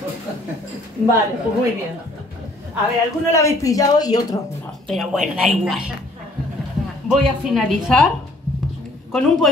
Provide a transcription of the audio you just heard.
Vale, pues muy bien. A ver, algunos lo habéis pillado y otros no, pero bueno, da igual. Voy a finalizar con un poema.